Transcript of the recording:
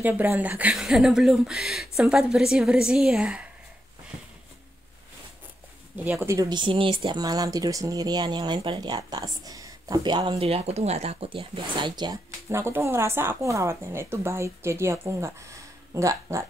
Ya berantakan karena belum sempat bersih-bersih ya. Jadi aku tidur di sini setiap malam, tidur sendirian, yang lain pada di atas. Tapi alhamdulillah aku tuh nggak takut ya, biasa aja. Nah, aku tuh ngerasa aku ngerawat nenek itu baik, jadi aku nggak.